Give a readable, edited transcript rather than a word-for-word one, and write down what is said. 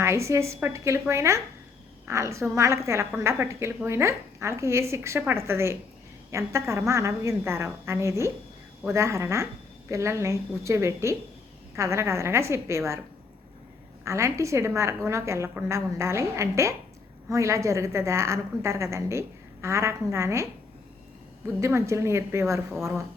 ఐసేసి పట్టుకెళ్ళిపోయినా, వాళ్ళ సొమ్ము వాళ్ళకి తెలకుండా పట్టుకెళ్ళిపోయినా వాళ్ళకి ఏ శిక్ష పడుతుంది, ఎంత కర్మ అనుభవింతారో అనేది ఉదాహరణ పిల్లల్ని కూర్చోబెట్టి కథలు కథలుగా చెప్పేవారు. అలాంటి చెడు మార్గంలోకి వెళ్లకుండా ఉండాలి అంటే ఇలా జరుగుతుందా అనుకుంటారు కదండి. ఆ రకంగానే బుద్ధి మంచులు నేర్పేవారు పూర్వం.